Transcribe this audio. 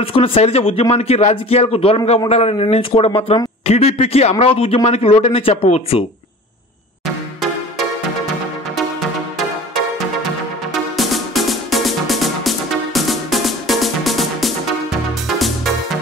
తెలుసుకున్న శైలజ ఉద్యమానికి రాజకీయాలకు దూరంగా ఉండాలని నిర్ణయించుకోవడం మాత్రం టీడీపీకి అమరావతి ఉద్యమానికి లోటనే చెప్పవచ్చు.